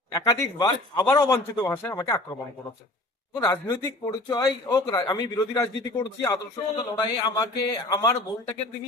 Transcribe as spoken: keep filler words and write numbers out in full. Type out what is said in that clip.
একাধিকবার আবার অবাঞ্ছিত ভাষায় আমাকে আক্রমণ করেছে। তো রাজনৈতিক পরিচয় হোক, আমি বিরোধী রাজনীতি করছি, আদর্শগত লড়াইয়ে আমাকে আমার বোনটাকে তিনি।